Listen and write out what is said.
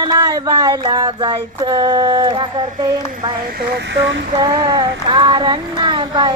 नाही बायला जायचं. करते बाई तो तुमचं कारण नाही बाय.